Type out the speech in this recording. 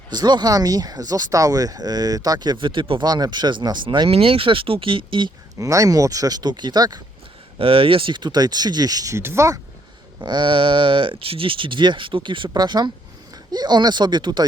Z lochami zostały takie wytypowane przez nas najmniejsze sztuki i najmłodsze sztuki, tak? Jest ich tutaj 32, 32 sztuki, przepraszam. I one sobie tutaj